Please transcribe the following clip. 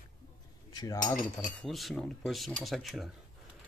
Tirar a água do parafuso, senão depois você não consegue tirar.